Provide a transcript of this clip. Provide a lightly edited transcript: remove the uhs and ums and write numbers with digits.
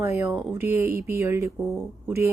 하여 우리의 입이 열리고 우리의